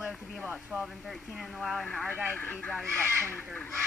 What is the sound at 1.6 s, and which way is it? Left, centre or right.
Speech, centre.